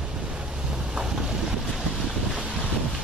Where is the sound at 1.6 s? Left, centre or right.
Centre.